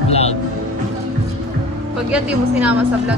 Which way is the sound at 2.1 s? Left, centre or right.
Centre.